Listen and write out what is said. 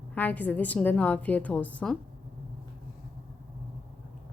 Herkese de şimdiden afiyet olsun.